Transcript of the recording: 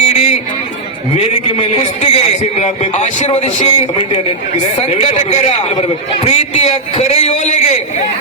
ನೀಡಿ ವೇದಿಕೆ ಮೇಲೆ ಕುಸ್ತಿಗೆ ಆಸೀನರಾಗಬೇಕು. ಆಶೀರ್ವದಿಸಿ ಕಮಿಟಿಯ ನೆನಪಿದೆ. ಸಂಘಟಕರ ಬರಬೇಕು. ಪ್ರೀತಿಯ ಕರೆಯೋಲೆಗೆ.